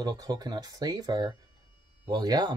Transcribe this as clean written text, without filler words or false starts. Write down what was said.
Little coconut flavor. Well, yeah.